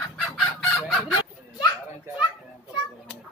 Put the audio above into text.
(no speech)